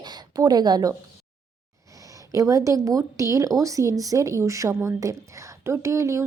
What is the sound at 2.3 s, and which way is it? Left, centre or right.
A woman's voice, right.